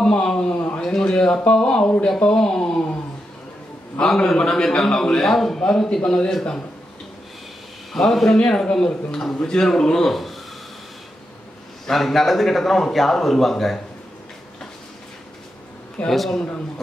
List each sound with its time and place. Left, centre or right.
0.0 s a man's voice: centre
4.0 s a man's voice: centre
7.9 s a man's voice: centre
8.4 s a man's voice: centre
11.8 s a man's voice: centre
16.1 s a man's voice: centre